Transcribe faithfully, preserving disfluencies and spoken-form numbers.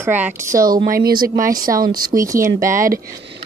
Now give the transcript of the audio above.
cracked, so my music might sound squeaky and bad.